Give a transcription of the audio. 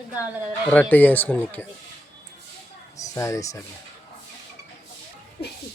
కావాలి కదా. రొట్టె చేసుకునికే. సరే సరే.